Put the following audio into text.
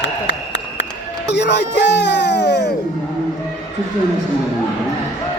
화이팅! 출전하시기 바랍니다.